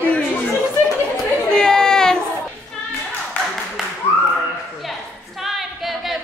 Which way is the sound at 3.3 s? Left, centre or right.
Left.